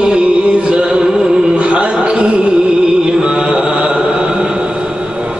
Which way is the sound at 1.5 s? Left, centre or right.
Right.